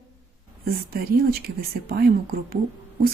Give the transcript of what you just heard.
З тарілочки висипаємо крупу у